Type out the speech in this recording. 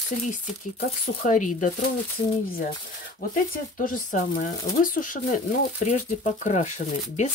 Листики, как сухари, дотронуться нельзя. Вот эти то же самое. Высушены, но прежде покрашены, без